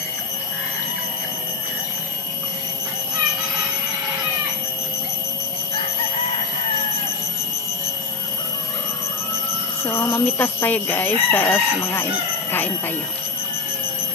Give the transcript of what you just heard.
So, mamitas tayo guys, tapos mga kain tayo.